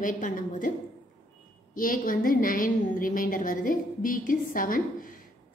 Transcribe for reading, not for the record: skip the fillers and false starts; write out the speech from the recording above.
Divide பண்ணும்போது ஏக்கு வந்து 9 ரிமைண்டர் வருது, பிக்கு 7.